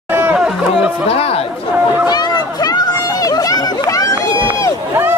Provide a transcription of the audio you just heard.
What is that? Get him, Kelly! Get him, Kelly!